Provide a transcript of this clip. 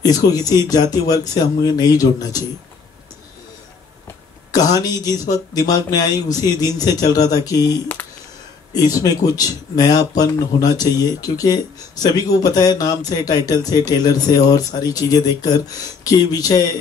इसको किसी जाति वर्ग से हमें नहीं जोड़ना चाहिए। कहानी जिस वक्त दिमाग में आई उसी दिन से चल रहा था कि इसमें कुछ नयापन होना चाहिए, क्योंकि सभी को पता है नाम से, टाइटल से, ट्रेलर से और सारी चीज़ें देखकर कि विषय।